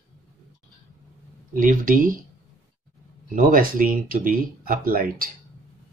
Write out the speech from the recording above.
Leave D. No Vaseline to be applied.